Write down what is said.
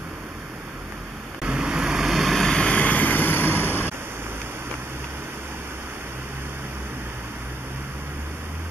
(no speech)